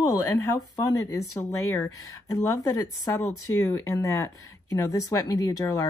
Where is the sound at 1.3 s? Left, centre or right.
Left.